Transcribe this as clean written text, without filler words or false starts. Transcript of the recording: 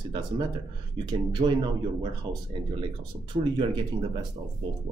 It doesn't matter. You can join now your warehouse and your lakehouse. So truly you are getting the best of both worlds.